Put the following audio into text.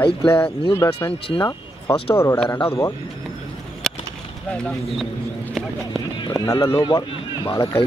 ஸ்ட்ரைக்கில் new batsman சின்னா. First ஓவரோட ரெண்டாவது பால், ஒரு நல்ல லோ பால், பாலை கையில்.